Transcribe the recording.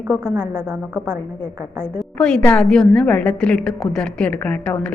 ഒക്കെ നല്ലതാന്നൊക്കെ പറയുന്നത് കേൾക്കട്ടോ ഇത്. അപ്പോൾ ഇതാദ്യം ഒന്ന് വെള്ളത്തിലിട്ട് കുതിർത്തിയെടുക്കണം കേട്ടോ. ഒന്ന്.